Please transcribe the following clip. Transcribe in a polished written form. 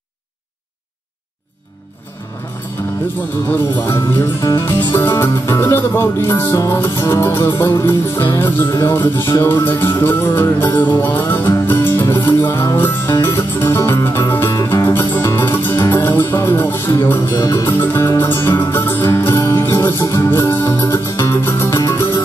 This one's a little livelier. Another BoDeans song for all the BoDeans fans that are going to the show next door in a little while, in a few hours. We probably won't see you over there, but you can listen to this.